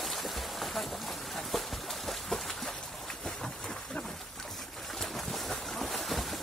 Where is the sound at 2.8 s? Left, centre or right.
Centre.